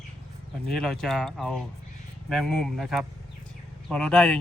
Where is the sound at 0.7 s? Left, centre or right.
Centre.